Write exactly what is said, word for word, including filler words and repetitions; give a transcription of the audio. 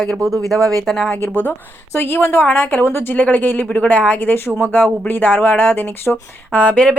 ಆಗಿರ್ಬೋದು, ವಿಧವಾ ವೇತನ ಆಗಿರ್ಬೋದು. ಸೊ ಈ ಒಂದು ಹಣ ಕೆಲವೊಂದು ಜಿಲ್ಲೆಗಳಿಗೆ ಇಲ್ಲಿ ಬಿಡುಗಡೆ ಆಗಿದೆ. ಶಿವಮೊಗ್ಗ, ಹುಬ್ಳಿ, ಧಾರವಾಡ, ಅದೇ ನೆಕ್ಸ್ಟು ಬೇರೆ.